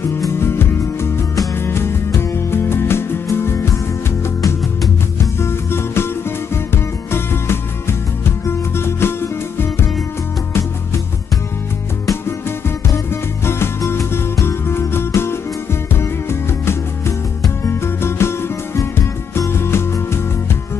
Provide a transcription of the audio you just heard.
(no speech)